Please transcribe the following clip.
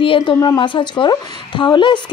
দিয়ে তোমরা মাসাজ করো, তাহলে।